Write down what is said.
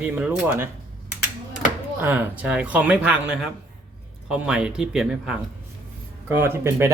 มันรั่วนะ ใช่คอมไม่พังนะครับ คอมใหม่ที่เปลี่ยนไม่พัง ก็ที่เป็นไป